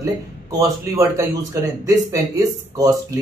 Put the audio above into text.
बदले costly word का use करें, this pen is costly.